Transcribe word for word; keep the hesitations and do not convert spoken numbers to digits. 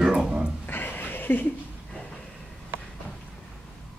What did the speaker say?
Girl, huh?